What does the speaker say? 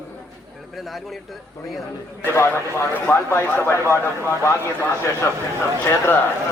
വെളുപ്പിനെ 4 മണി തൊട്ട് തുടങ്ങിയതാണ്. പാൽപായസ വഴിപാടും വാങ്ങിയതിനു ശേഷം ക്ഷേത്ര.